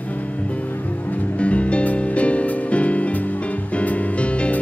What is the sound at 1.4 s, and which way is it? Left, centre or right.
Music, left.